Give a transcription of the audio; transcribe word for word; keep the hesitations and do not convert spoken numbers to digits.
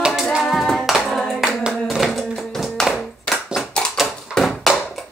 That tiger.